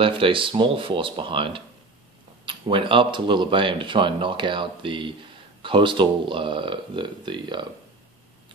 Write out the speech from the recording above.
Left a small force behind, went up to Lilybaeum to try and knock out the coastal, the